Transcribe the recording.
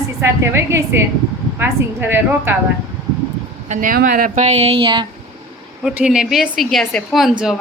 માસી સાથે વહી ગઈ છે માસી ઘરે રોકાવા, અને અમારા ભાઈ અહીંયા ઉઠીને બેસી ગયા છે ફોન જોવા.